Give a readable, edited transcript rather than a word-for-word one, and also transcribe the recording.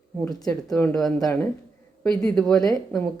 മുറിച്ചെടുത്ത് കൊണ്ട് വന്നതാണ്. അപ്പോൾ ഇതുപോലെ നമുക്ക്.